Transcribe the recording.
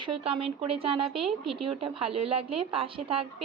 Comment করে জানাবে। ভিডিওটা ভালো লাগলে পাশে থাকবে।